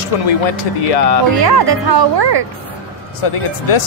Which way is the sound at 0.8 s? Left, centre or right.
Left.